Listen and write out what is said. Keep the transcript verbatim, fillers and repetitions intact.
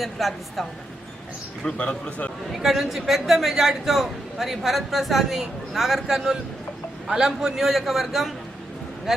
నేను ప్రార్థిస్తా ఉన్నాను. ఇప్పుడు భరత్ ప్రసాద్ ఇక్కడ నుంచి పెద్ద మెజార్టీతో మరి భరత్ ప్రసాద్ని నాగర్ కర్నూల్ అలంపూర్ నియోజకవర్గం.